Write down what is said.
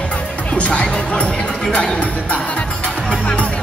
ผู้ชายบางคนเห็นที่ไรมันจะตาย มัน